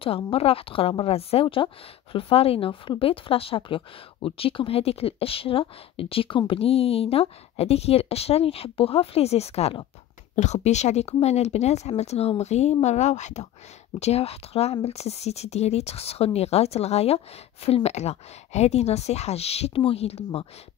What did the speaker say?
مرة واحدة أخرى، مرة الزوجة في الفارينه وفي البيض في la chapelure، وتجيكم هذيك القشرة تجيكم بنينه. هذيك هي القشرة اللي نحبوها في les escalopes. ما نخبيش عليكم أنا البنات عملت لهم غير مرة واحدة. من جهة واحدة أخرى عملت الزيت ديالي تسخني غاية الغاية في المقله. هذه نصيحة جد مهمة.